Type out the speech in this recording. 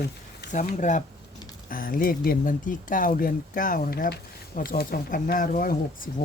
สำหรับ เลขเด่นวันที่ 9 เดือน 9 นะครับพศ2566